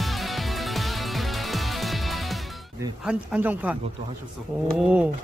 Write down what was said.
네. 한정판. 이것도 하셨었고. 오.